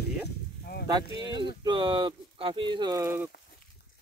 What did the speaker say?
लिए, ताकि काफ़ी।